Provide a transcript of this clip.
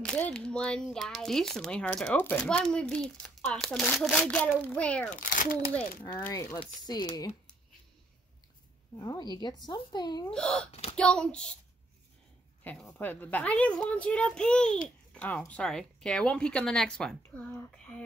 Good one, guys. Decently hard to open. One would be awesome. I hope I get a rare golden. All right, let's see. Oh, you get something. Don't. Okay, we'll put it in the back. I didn't want you to peek. Oh, sorry. Okay, I won't peek on the next one. Okay.